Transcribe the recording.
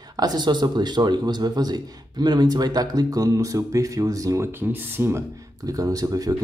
Acessou a sua Play Store, o que você vai fazer? Primeiramente, você vai estar clicando no seu perfilzinho aqui em cima. Clicando no seu perfil aqui.